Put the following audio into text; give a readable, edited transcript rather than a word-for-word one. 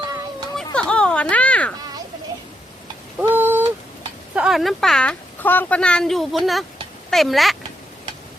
ยสะอ่อนน่ะ โอ้ สะอ่อนน้ำป่าคลองประนานอยู่พุ่นนะเต็มแล้ว